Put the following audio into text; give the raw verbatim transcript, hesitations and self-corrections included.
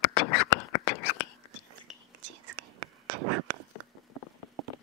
Cheesecake, cheesecake, cheesecake, cheesecake, cheesecake.